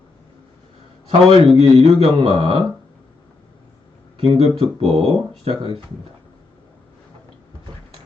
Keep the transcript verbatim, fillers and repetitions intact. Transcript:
사월 육일 일요경마 긴급특보 시작하겠습니다.